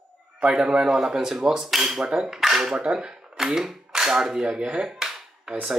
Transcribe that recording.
Spiderman वाला pencil box, 1 button, 2 button, 3, 4 दिया गया है ऐसा।